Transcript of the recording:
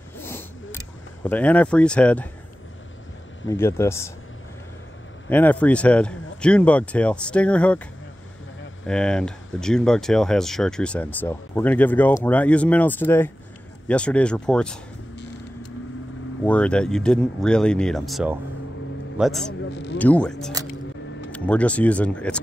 With the antifreeze head, let me get this. Antifreeze head, Junebug tail, stinger hook, and the Junebug tail has a chartreuse end. So we're gonna give it a go. We're not using minnows today. Yesterday's reports were that you didn't really need them. So let's do it. We're just using, it's